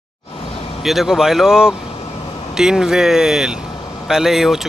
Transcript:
ये देखो भाई लोग, 3 वेल पहले ही हो चुके।